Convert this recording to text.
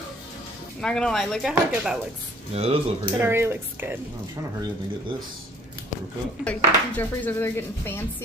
I'm not gonna lie, look at how good that looks. Yeah, that does look pretty good. It already looks good. I'm trying to hurry up and get this broke up. Jeffrey's over there getting fancy.